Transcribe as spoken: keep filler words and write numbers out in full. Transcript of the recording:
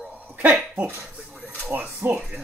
Okay, focus. On slowly.